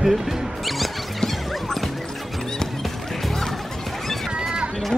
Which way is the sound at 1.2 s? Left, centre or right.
Centre.